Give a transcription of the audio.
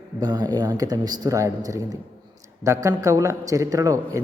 అంకితం ఇస్తూ రాయడం జరిగింది. దక్కన్ కవుల చరిత్రలో.